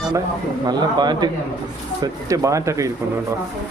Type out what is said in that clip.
നല്ല bat, set ബാറ്റൊക്കെ ഇരിപ്പുണ്ട് കേട്ടോ.